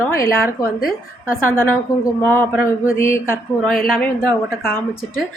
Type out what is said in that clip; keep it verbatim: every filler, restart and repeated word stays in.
எல்லாருக்கும் வந்து சந்தனம், குங்குமம், அப்புறம் விபூதி, கற்பூரம் எல்லாமே வந்து அவங்ககிட்ட காமிச்சிட்டு.